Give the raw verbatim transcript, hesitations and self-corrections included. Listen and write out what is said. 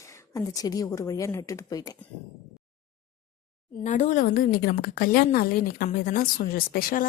அந்த செடியை ஒரு வழியாக நட்டுட்டு போயிட்டேன். நடுவில் வந்து இன்றைக்கி நமக்கு கல்யாண நாள், இன்றைக்கி நம்ம எதனா கொஞ்சம் ஸ்பெஷலாக.